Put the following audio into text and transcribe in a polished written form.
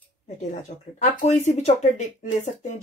Nutella chocolate. आप कोई सी भी चॉकलेट ले सकते हैं।